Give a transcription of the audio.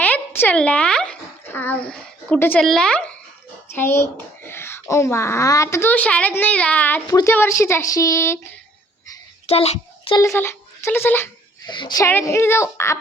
शाळेत चालला? कुठे चालला? शाळेत. ओ मा, आता तू शाळेत नाही जात, पुढच्या वर्षी जाशील. चला चला चला चला चला, शाळेत नाही जाऊ.